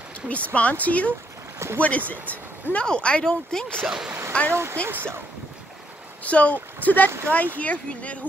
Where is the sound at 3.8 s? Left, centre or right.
Centre.